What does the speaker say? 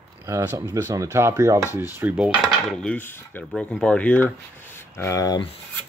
Something's missing on the top here. Obviously, these three bolts are a little loose. Got a broken part here.